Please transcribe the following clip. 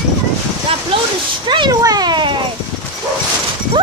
Got blown straight away.